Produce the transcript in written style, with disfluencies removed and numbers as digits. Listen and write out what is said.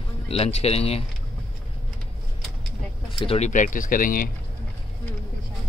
Lunch करेंगे, फिर थोड़ी प्रैक्टिस करेंगे।